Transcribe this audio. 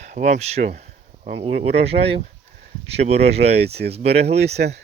Вам що? Вам урожаїв, щоб урожаї ці збереглися.